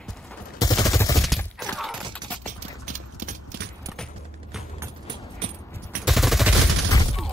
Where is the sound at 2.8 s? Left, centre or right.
Right.